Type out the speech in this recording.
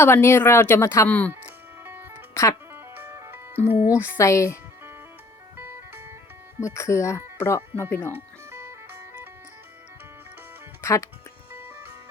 วันนี้เราจะมาทำ ผัด หมูใส่ มะเขือเปราะเนาะพี่น้อง ผัด